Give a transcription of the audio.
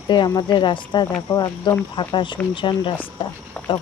আমাদের রাস্তা দেখো একদম ফাঁকা শুনশান রাস্তা।